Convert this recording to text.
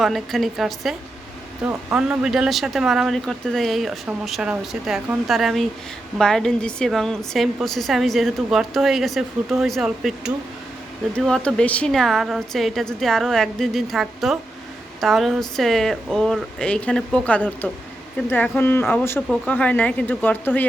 অনেকখানি কাটছে। তো অন্য বিড়ালের সাথে মারামারি করতে যাই এই সমস্যাটা হয়েছে। তো এখন তারে আমি বায়োডিন দিচ্ছি এবং সেম প্রসেসে আমি যেহেতু গর্ত হয়ে গেছে, ফুটো হয়েছে অল্প একটু, যদিও অত বেশি না, আর হচ্ছে এটা যদি আরও 1-2 দিন থাকতো তাহলে হচ্ছে ওর এইখানে পোকা ধরতো, কিন্তু এখন অবশ্য পোকা হয় নাই, কিন্তু গর্ত হয়ে।